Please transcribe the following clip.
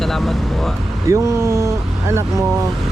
Salamat po. Yung anak mo,